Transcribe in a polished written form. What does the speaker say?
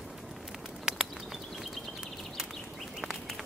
(no speech)